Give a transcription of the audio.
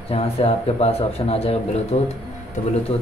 जहाँ से आपके पास ऑप्शन आ जाएगा ब्लूटूथ। तो ब्लूटूथ।